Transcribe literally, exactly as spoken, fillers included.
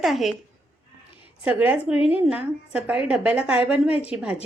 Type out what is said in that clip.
आहे. सगळ्याच गृहिणींना सकाळी डब्याला काय बनवायची भाजी.